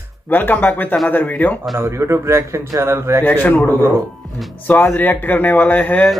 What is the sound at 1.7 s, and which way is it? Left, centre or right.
A man's voice, right.